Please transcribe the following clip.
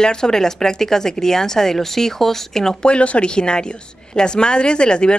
Sobre las prácticas de crianza de los hijos en los pueblos originarios. Las madres de las diversas